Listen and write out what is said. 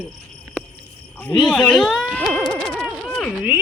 20 અળી.